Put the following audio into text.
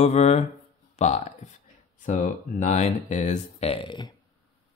Over 5. So 9 is A.